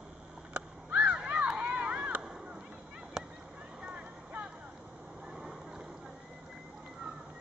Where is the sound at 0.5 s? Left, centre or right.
Right.